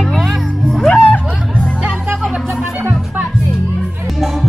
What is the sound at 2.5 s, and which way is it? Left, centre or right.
Music, right.